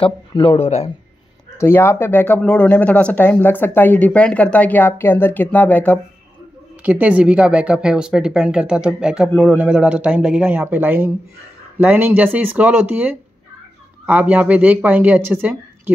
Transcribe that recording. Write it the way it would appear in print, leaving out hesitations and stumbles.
Backup load हो रहा है। तो यहाँ पे बैकअप लोड होने में थोड़ा सा टाइम लग सकता है। ये डिपेंड करता है कि आपके अंदर कितना बैकअप, कितने जीबी का बैकअप है उस पर डिपेंड करता है। तो बैकअप लोड होने में थोड़ा सा टाइम लगेगा। यहाँ पे लाइनिंग जैसे ही स्क्रॉल होती है आप यहाँ पे देख पाएंगे अच्छे से कि।